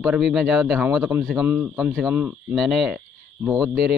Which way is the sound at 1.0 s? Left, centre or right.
Right.